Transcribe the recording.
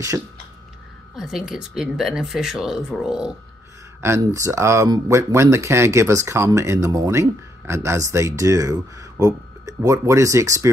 I think it's been beneficial overall. And when the caregivers come in the morning, and as they do, well, what is the experience?